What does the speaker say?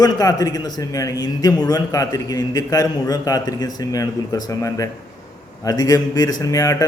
കാത്തിരിക്കുന്ന സിനിമയാണ്, ഇന്ത്യ മുഴുവൻ കാത്തിരിക്കുന്ന, ഇന്ത്യക്കാർ മുഴുവൻ കാത്തിരിക്കുന്ന സിനിമയാണ് ദുൽഖർ സൽമാന്റെ അതിഗംഭീര സിനിമയാകട്ടെ.